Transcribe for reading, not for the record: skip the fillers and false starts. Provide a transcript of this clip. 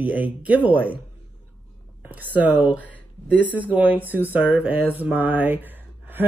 A giveaway. So this is going to serve as my